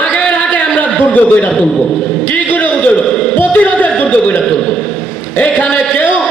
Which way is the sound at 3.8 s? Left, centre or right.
Left.